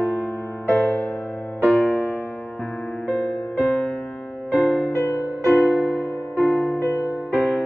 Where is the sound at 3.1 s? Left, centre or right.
Centre.